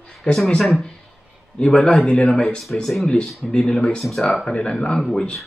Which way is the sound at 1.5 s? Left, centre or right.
Centre.